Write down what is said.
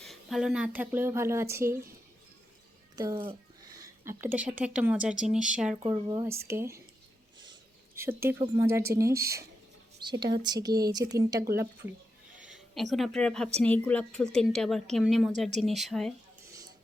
ভালো না থাকলেও ভালো আছি। তো আপনাদের সাথে একটা মজার জিনিস শেয়ার করব আজকে, সত্যি খুব মজার জিনিস। সেটা হচ্ছে গিয়ে এই যে তিনটা গোলাপ ফুল। এখন আপনারা ভাবছেন এই গোলাপ ফুল তিনটা আবার কেমনে মজার জিনিস হয়।